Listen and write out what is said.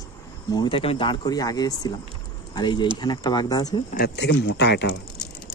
মৌমিতাকে আমি দাঁড় করিয়ে আগে এসেছিলাম। আর এই যে এইখানে একটা বাগদা আছে, এর থেকে মোটা এটা আবার।